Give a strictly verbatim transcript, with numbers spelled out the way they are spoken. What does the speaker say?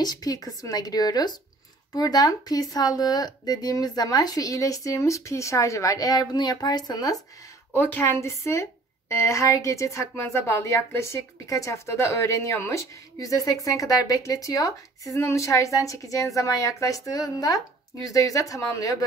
Pi kısmına giriyoruz. Buradan pi sağlığı dediğimiz zaman şu iyileştirilmiş pi şarjı var. Eğer bunu yaparsanız o kendisi e, her gece takmanıza bağlı, yaklaşık birkaç haftada öğreniyormuş. yüzde seksene kadar bekletiyor. Sizin onu şarjdan çekeceğiniz zaman yaklaştığında yüzde yüze tamamlıyor.